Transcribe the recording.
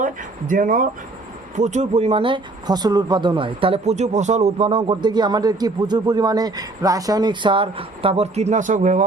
যেন প্রচুর পরিমাণে ফসল উৎপাদন হয়। তাহলে প্রচুর ফসল উৎপাদন করতে গিয়ে আমাদের কি প্রচুর পরিমাণে রাসায়নিক সার, তারপর কীটনাশক ব্যবহার।